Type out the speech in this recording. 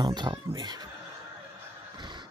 On top of me.